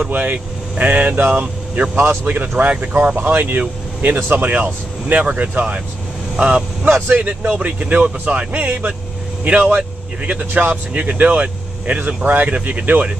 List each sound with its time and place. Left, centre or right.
0.0 s speech: right
3.2 s speech: right
10.9 s speech: right